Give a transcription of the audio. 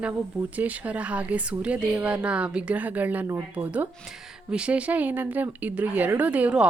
ನಾವು ಬೂಚೇಶ್ವರ ಹಾಗೆ ಸೂರ್ಯದೇವನ ವಿಗ್ರಹಗಳನ್ನ ನೋಡ್ಬೋದು. ವಿಶೇಷ ಏನಂದರೆ ಇದ್ರ ಎರಡೂ ದೇವರು.